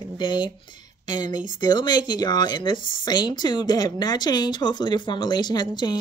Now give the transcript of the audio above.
In the day, and they still make it, y'all, in the same tube. They have not changed. Hopefully the formulation hasn't changed.